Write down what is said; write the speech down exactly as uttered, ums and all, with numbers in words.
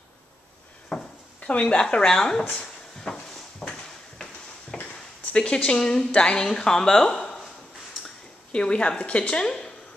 Coming back around to the kitchen dining combo. Here we have the kitchen.